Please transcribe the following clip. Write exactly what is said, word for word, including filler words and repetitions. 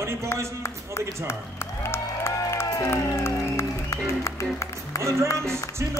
Ronny Boysen on the guitar. On the drums, Tim.